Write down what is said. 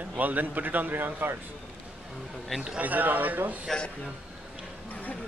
Well, then put it on Rehan cards. And is it on auto? Yeah.